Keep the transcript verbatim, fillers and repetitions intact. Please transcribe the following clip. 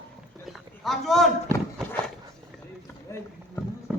Last one.